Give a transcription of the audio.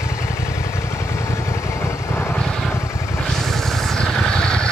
(no speech)